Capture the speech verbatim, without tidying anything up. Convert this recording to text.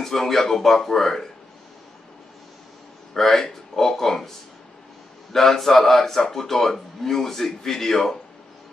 When we are go backward? Right? How comes? Dancehall artists are put out music video.